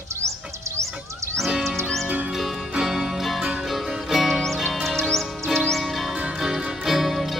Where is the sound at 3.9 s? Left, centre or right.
Centre.